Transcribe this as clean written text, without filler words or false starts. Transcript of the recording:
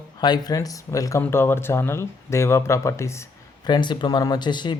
Hi friends, welcome to our channel Deva properties. Friends, ఇప్పుడు మనం వచ్చేసి